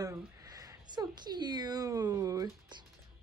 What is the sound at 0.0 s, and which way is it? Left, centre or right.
Speech, centre.